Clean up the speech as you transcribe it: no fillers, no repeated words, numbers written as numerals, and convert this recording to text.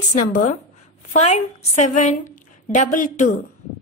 Number 5722.